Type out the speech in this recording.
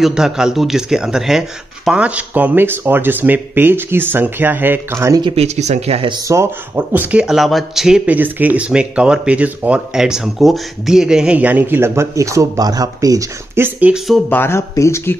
योद्धा कालदूत, जिसके अंदर है 5 कॉमिक्स और जिसमें पेज की संख्या है, कहानी के पेज की संख्या है 100 और उसके अलावा 6 पेजेस के इसमें कवर पेजेस और एड्स हमको दिए गए हैं, यानी कि लगभग 112 पेज। इस 112 पेज की